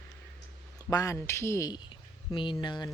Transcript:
บ้านที่ มีเนิน